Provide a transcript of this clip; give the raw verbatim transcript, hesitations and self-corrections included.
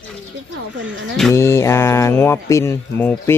ติบเผาเพิ่นอันนั้น มีอ่างัวปิ้นหมูปิ้น.